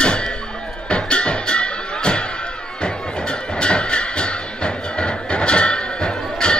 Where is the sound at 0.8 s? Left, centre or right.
Left.